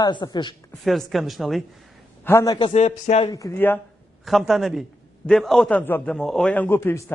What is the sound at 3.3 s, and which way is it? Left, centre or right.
A man's voice, centre.